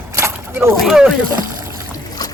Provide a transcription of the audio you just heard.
Ilo.